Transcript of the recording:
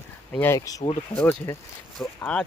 અહીંયા એક શૂટ થયો છે. તો આ.